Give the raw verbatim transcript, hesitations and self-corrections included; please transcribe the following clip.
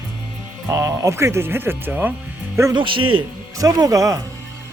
어, 업그레이드 좀 해드렸죠. 여러분 혹시 서버가